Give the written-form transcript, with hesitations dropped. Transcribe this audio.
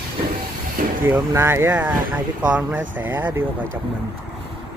Chiều hôm nay á, hai đứa con nó sẽ đưa vợ chồng mình.